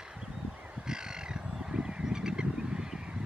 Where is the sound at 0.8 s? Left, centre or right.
Right.